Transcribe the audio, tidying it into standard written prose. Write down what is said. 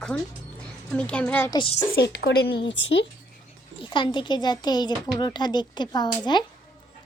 এখন আমি ক্যামেরাটা সেট করে নিয়েছি এখান থেকে, যাতে এই যে পুরোটা দেখতে পাওয়া যায়।